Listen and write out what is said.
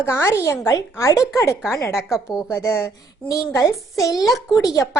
காரியங்கள் அடுக்கடுக்கா நடக்க போகுது. நீங்கள் செல்லக்கூடிய